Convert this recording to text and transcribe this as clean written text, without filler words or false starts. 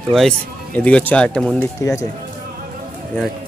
তো গাইস এদিকে হচ্ছে আরেকটা মন্দির, ঠিক আছে।